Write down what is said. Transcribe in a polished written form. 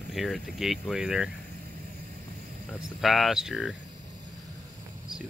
Here at the gateway there. That's the pasture. See